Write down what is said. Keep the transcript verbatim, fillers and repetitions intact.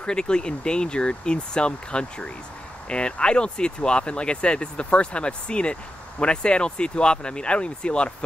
Critically endangered in some countries. And I don't see it too often. Like I said, this is the first time I've seen it. When I say I don't see it too often, I mean I don't even see a lot of